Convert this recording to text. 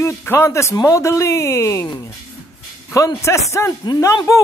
Youth Contest Modeling. Contestant number